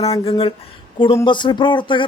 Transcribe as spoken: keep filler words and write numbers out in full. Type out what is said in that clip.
അംഗങ്ങൾ, കുടുംബശ്രീ പ്രവർത്തകർ.